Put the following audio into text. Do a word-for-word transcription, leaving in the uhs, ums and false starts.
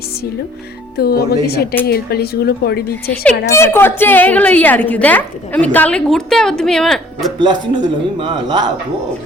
এসেছিল, তো আমাকে সেটাই নেল পালিশগুলো পরে দিচ্ছে। সারা কি করছে এগুলো? ইয়ার কি দেখ, আমি কালকে ঘুরতে যাবো, তুমি আমার ওটা প্লাস্টিক না দিলাম আমি মা লাভ ও।